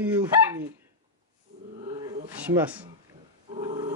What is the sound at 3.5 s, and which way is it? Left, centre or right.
Dog, centre.